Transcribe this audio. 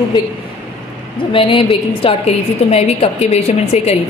जब मैंने baking start करी थी तो मैं भी कप के मेजरमेंट से करी।